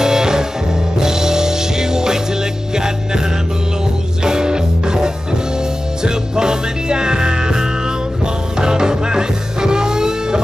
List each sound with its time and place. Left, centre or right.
0.0 s music: centre